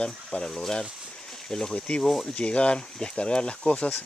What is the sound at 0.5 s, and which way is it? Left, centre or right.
Speech, centre.